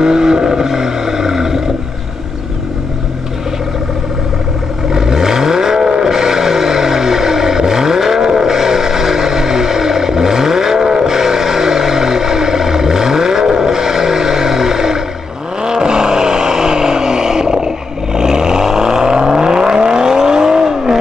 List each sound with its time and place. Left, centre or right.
0.0 s vehicle: right
4.9 s vehicle: centre